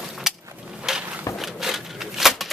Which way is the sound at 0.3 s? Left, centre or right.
Centre.